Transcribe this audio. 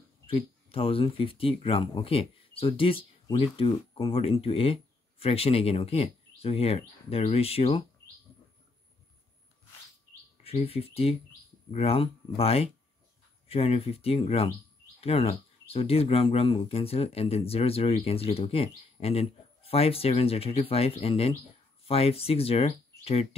3050 gram. Okay, so this we need to convert into a fraction again. Okay, so here the ratio 350 gram by 350 gram, clear or not? So this gram gram will cancel, and then 0 0 you cancel it. Okay, and then 5 7 0 35, and then 5 6 0 30.